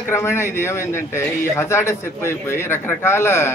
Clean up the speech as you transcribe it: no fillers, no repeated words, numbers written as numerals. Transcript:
క్రమేణా ఇది ఏమైందంటే ఈ హజార్డస్ ఎక్కువైపోయి రకరకాల.